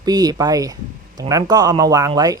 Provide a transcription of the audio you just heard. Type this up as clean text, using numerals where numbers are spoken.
ปี้ไป จากนั้นก็เอามาวางไว้